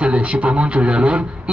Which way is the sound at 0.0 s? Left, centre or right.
Right.